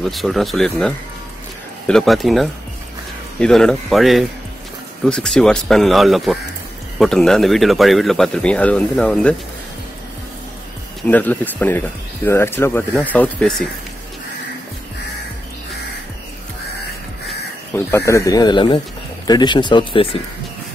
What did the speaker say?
பற்றி சொல்கிறேன்னு சொல்லியிருந்தேன். இதில் பார்த்தீங்கன்னா இது என்னோட பழைய 260 வாட்ஸ் பேனல் 4 நான் போட்டிருந்தேன். அந்த வீடியோவில் பழைய வீடியோவில் பார்த்துருப்பீங்க. அது வந்து நான் வந்து இந்த இடத்துல ஃபிக்ஸ் பண்ணியிருக்கேன். இது ஆக்சுவலாக பார்த்தீங்கன்னா சவுத் ஃபேஸிங், உங்களுக்கு பார்த்தாலே தெரியும். அது எல்லாமே traditional south facing.